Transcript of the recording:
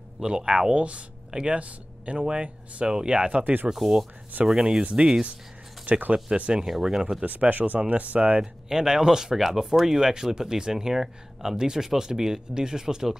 Little owls, I guess, in a way. So yeah, I thought these were cool. So we're going to use these to clip this in here. We're going to put the specials on this side. And I almost forgot, before you actually put these in here, these are supposed to look